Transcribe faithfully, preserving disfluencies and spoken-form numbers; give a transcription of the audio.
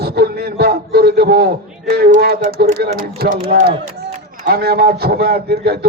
School নির্মাণ করে দেব, এই ওয়াদা করে গেলাম ইনশাল্লাহ। আমি আমার সময় দীর্ঘায়িত।